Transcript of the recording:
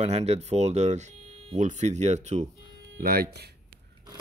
Folders will fit here too. Like